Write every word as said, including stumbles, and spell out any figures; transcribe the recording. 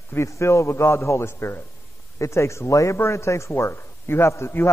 To be filled with God the Holy Spirit. It takes labor and it takes work. You have to, you have